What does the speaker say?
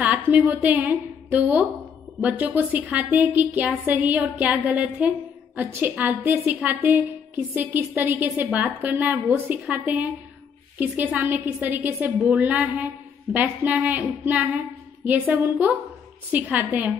साथ में होते हैं तो वो बच्चों को सिखाते हैं कि क्या सही है और क्या गलत है, अच्छे आदतें सिखाते हैं, किससे किस तरीके से बात करना है वो सिखाते हैं, किसके सामने किस तरीके से बोलना है, बैठना है, उठना है, ये सब उनको सिखाते हैं।